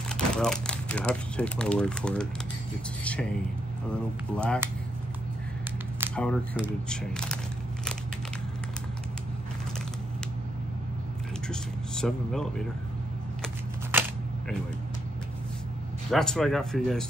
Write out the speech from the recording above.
Well, you'll have to take my word for it. It's a chain, a little black powder-coated chain. Interesting, 7 millimeter. Anyway, that's what I got for you guys.